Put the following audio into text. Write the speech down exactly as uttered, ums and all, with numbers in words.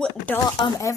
Duh, um,